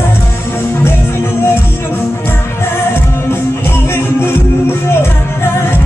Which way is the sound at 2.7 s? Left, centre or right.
Left.